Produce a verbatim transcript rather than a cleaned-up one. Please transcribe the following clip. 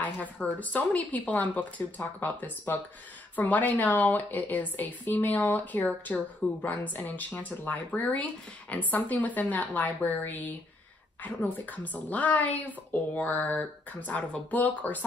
I have heard so many people on BookTube talk about this book. From what I know, it is a female character who runs an enchanted library, and something within that library, I don't know if it comes alive or comes out of a book or something.